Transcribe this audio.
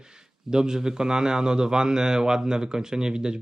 Dobrze wykonane, anodowane, ładne wykończenie, widać.